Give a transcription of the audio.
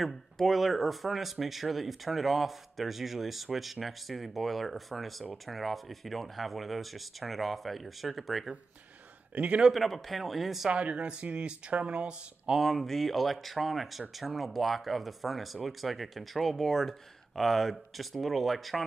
Your boiler or furnace, make sure that you've turned it off. There's usually a switch next to the boiler or furnace that will turn it off. If you don't have one of those, just turn it off at your circuit breaker. And you can open up a panel, and inside you're going to see these terminals on the electronics or terminal block of the furnace. It looks like a control board, just a little electronic.